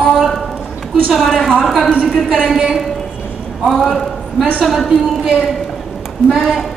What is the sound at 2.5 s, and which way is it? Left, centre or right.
Speech, centre.